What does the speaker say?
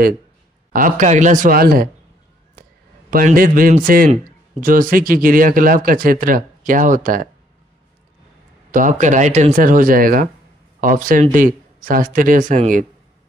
आपका अगला सवाल है, पंडित भीमसेन जोशी की क्रियाकलाप का क्षेत्र क्या होता है? तो आपका राइट आंसर हो जाएगा ऑप्शन डी, शास्त्रीय संगीत।